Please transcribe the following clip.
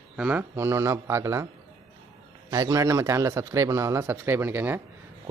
நம்ம ஒன்று ஒன்றா பார்க்கலாம். அதுக்கு முன்னாடி நம்ம சேனலை சப்ஸ்கிரைப் பண்ணாலும் சப்ஸ்கிரைப் பண்ணிக்கோங்க.